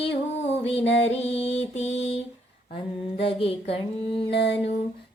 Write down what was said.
ಹೂವಿನ ರೀತಿ ಅಂದಗೆ ಕಣ್ಣನು.